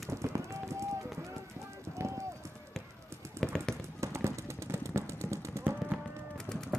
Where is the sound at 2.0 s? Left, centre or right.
Right.